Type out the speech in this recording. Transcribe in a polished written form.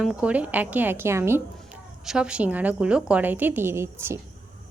করে একে একে আমি সব সিঙ্গারাগুলো কড়াইতে দিয়ে দিচ্ছি।